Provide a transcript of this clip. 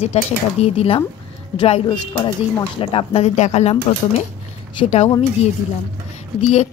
যেটা সেটা দিয়ে দিলাম। ড্রাই রোস্ট করা যেই মশলাটা আপনাদের দেখালাম প্রথমে, সেটাও আমি দিয়ে দিলাম। দিয়ে।